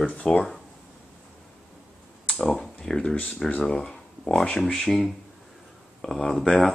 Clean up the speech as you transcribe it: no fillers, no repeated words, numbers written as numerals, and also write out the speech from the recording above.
Third floor. Oh, here there's a washing machine, the bath.